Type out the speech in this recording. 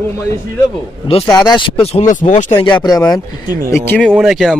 Eshikda bu. Do'stlar, adashibmiz, xullas boshdan gapiraman. 2010 ekan.